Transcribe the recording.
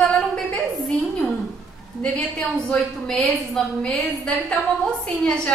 Ela era um bebezinho. Devia ter uns 8 meses, 9 meses, deve ter uma mocinha já.